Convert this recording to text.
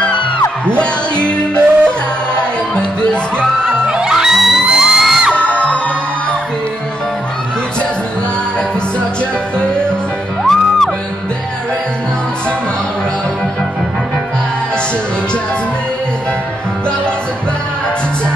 Well, you know I met this girl who tells me life is such a thrill when there is no tomorrow. I should look at me, that was about to.